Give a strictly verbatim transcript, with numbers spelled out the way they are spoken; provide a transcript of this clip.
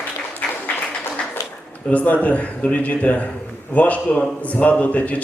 Ви знаєте, дорогі діти, важко згадувати ті.